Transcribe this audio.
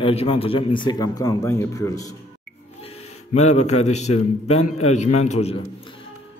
Ercüment Hocam Instagram kanalından yapıyoruz. Merhaba kardeşlerim, ben Ercüment Hoca.